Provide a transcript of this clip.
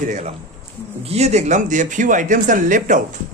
ফিরে গেলাম, গিয়ে দেখলাম the few items are left out.